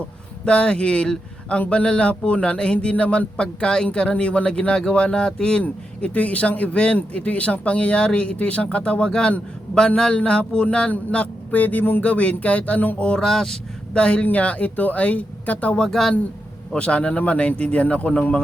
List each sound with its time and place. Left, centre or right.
0.4 s speech: centre
5.6 s speech: left
11.5 s a sound: left
13.0 s speech: left
13.2 s speech: centre
13.9 s speech: left
15.9 s speech: centre
16.7 s speech: left